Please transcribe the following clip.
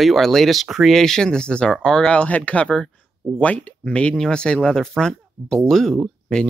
You our latest creation. This is our Argyle Headcover, white made in USA leather front, blue made in